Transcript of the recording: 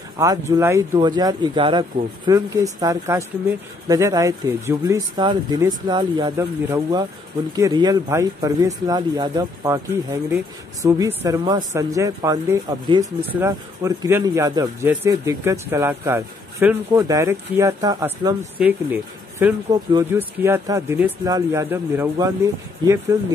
8 जुलाई 2011 को। फिल्म के star cast में नजर आए थे जुबली स्टार दिनेश लाल यादव निरहुआ, उनके रियल भाई प्रवेश लाल यादव, पाखी हेगड़े, शुभी शर्मा, संजय पांडे, अवधेश मिश्रा और किरण यादव जैसे दिग्गज कलाकार। फिल्म को डायरेक्ट किया था असलम शेख ने। फिल्म को प्रोड्यूस किया था दिनेश लाल यादव निरहुआ ने। ये फिल्म।